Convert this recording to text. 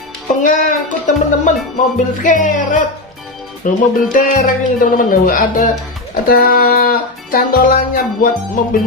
Pengangkut teman-teman, mobil keret. Mobil derek ini teman-teman. Ada cantolannya buat mobil.